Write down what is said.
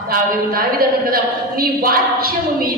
దావీదు అన్నాడు కదా, నీ వాక్యము మీ.